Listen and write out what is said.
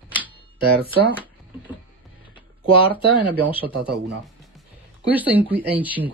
Terza, quarta e ne abbiamo saltata una. Questa è in 5.